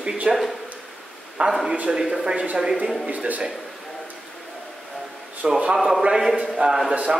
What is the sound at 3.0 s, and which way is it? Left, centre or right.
Speech, right.